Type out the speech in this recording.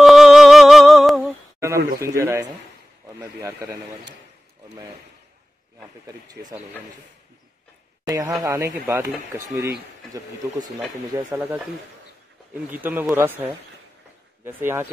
मेरा नाम मृत्युंजय राय है और मैं बिहार का रहने वाला हूँ और मैं यहाँ पे करीब 6 साल हो गए मुझे। यहाँ आने के बाद ही कश्मीरी जब गीतों को सुना तो मुझे ऐसा लगा कि इन गीतों में वो रस है, जैसे यहाँ के।